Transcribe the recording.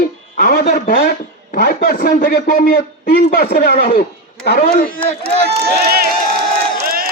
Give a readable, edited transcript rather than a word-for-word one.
আমাদের ভ্যাট 5% থেকে কমিয়ে 3% আনা হোক, কারণ।